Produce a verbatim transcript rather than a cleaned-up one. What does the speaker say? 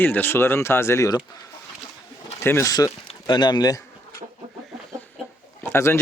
Değil de sularını tazeliyorum. Temiz su önemli. Az önce